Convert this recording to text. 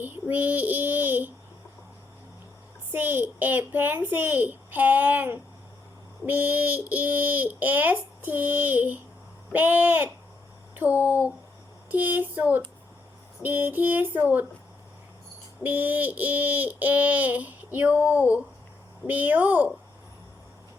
V E C expensive แพง BEST best ถูกที่สุด ดีที่สุด BEAU beaut.